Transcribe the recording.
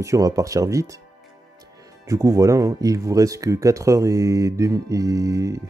On va partir vite. Du coup, voilà, hein, il vous reste que 4h et demi. Et...